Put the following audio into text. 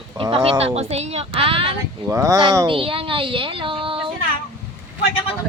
Ipakita ko sa inyo ang sandia nga yellow.